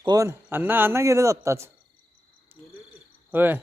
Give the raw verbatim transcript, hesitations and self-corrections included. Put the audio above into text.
कोण? अण्णा? अण्णा गेले आत्ताच. होय.